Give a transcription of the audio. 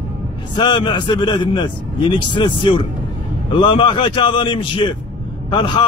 Ḥsab ḥsab bnadem nnas, yini yessen ad ssiwren. Allah ma xa kaḍan imejjif. Qa nḥa.